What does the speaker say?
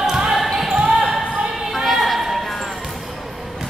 我哋使唔使㗎？